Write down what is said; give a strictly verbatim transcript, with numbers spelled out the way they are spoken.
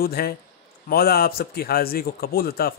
हैं। मौला आप सबकी हाज़िरी को कबूल अता।